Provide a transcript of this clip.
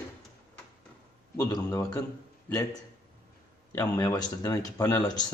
Bu durumda bakın, led yanmaya başladı. Demek ki panel açısı.